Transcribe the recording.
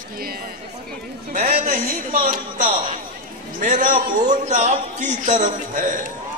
मैं नहीं मानता, मेरा वोट आपकी तरफ है।